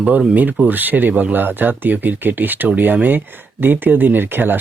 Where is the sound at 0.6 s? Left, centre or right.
Right.